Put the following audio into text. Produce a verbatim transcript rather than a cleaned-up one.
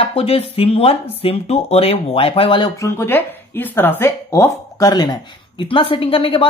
आपको जो है SIM one, SIM to और ये वाईफाई वाले ऑप्शन को जो है इस तरह से ऑफ कर लेना है। इतना सेटिंग करने के बाद।